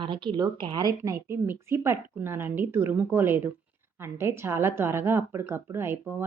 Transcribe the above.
అరకిలో క్యారెట్ని అయితే మిక్సీ పట్టుకున్నానండి, తురుముకోలేదు. అంటే చాలా త్వరగా అప్పటికప్పుడు అయిపోవాలి.